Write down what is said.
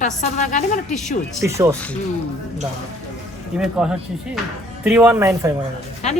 టస్సర్ కానీ మన టిష్యూ వచ్చి. టిష్యూ వస్తుంది దాంట్లో. ఇవి కాస్ట్ వచ్చేసి 3195 మేడం ఇది. కానీ.